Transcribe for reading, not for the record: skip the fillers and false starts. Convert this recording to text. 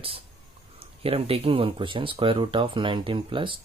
Here I am taking one question, square root of 19 plus